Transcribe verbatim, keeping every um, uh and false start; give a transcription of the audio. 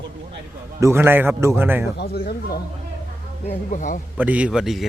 ดูข้างในครับ ดูข้างในครับ สวัสดีครับพี่บัวขาวนี่ไงพี่บัวขาว สวัสดีสวัสดี.